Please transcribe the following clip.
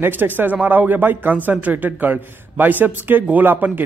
Next exercise हमारा हो गया भाई concentrated curl, biceps के गोलापन के।